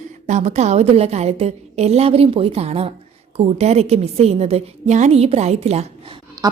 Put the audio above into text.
നമുക്കാവതുള്ള കാലത്ത് എല്ലാവരെയും പോയി കാണണം. കൂട്ടുകാരൊക്കെ മിസ് ചെയ്യുന്നത് ഞാൻ ഈ പ്രായത്തിലാ.